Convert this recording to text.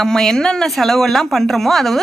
நம்ம என்னென்ன செலவெல்லாம் பண்ணுறோமோ அதை வந்து